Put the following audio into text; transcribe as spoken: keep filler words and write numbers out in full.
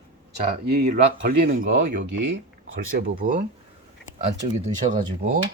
자, 이 락 걸리는 거 여기 걸쇠 부분 안쪽에 넣으셔가지고.